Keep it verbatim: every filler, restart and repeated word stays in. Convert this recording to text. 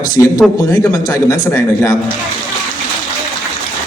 เสียงปรบมือให้กำลังใจกับนักแสดงหน่อยครับ